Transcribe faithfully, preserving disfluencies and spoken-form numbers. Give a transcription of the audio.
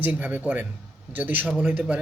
বাণিজ্যিকভাবে করেন, যদি সফল হইতে পারেন।